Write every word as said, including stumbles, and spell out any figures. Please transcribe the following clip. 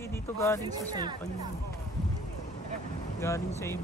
Dito galing sa Saipan yun. Galing sa iba.